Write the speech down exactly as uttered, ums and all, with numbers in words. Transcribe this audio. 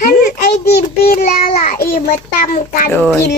ไอดินปีนแล้วล่ะอีมาตำกัน โดย กิน.